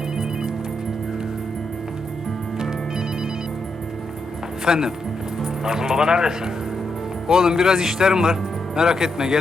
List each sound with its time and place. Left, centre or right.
4.6 s speech: centre